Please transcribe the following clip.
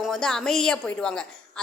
அவங்க வந்து அமைதியாக போயிடுவாங்க.